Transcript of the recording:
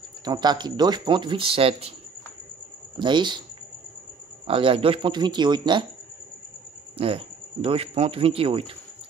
Então tá aqui 2.27. Não é isso? Aliás, 2.28, né? É, 2.28.